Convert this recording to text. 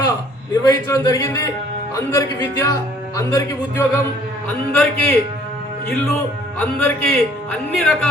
నిర్వహించడం జరిగింది. అందరికీ విద్య, అందరికీ ఉద్యోగం, అందరికీ ఇల్లు, అందరికీ అన్ని రకాల.